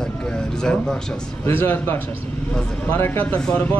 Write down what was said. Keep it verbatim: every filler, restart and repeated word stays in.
رضایت بخش است. رضایت بخش است. برکت در کاروبار.